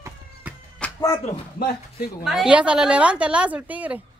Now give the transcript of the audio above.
4, va, 5. Y hasta le levanta el lazo el tigre.